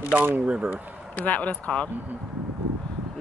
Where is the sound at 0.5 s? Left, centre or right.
Right.